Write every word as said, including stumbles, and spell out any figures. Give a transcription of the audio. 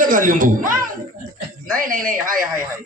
का लिंबू? नाही नाही नाही, हाय हाय हाय.